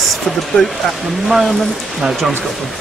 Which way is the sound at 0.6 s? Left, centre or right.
Centre.